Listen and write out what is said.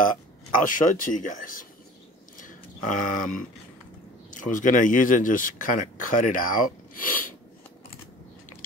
I'll show it to you guys. I was gonna use it and just kind of cut it out.